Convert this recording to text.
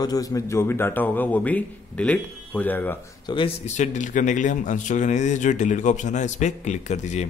जो इसमें जो भी डाटा होगा वो भी डिलीट हो जाएगा। तो गाइस इसे डिलीट करने के लिए हम अनइंस्टॉल करने के लिए जो डिलीट का ऑप्शन है इस पर क्लिक कर दीजिए।